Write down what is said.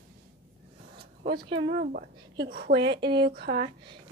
What's Cam Robot? He quit and he cried.